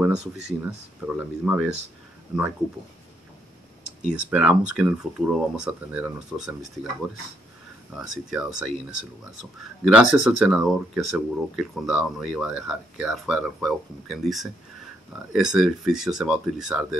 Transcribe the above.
Buenas oficinas, pero a la misma vez no hay cupo. Y esperamos que en el futuro vamos a tener a nuestros investigadores sitiados ahí en ese lugar. So, gracias al senador que aseguró que el condado no iba a dejar quedar fuera del juego, como quien dice. Ese edificio se va a utilizar de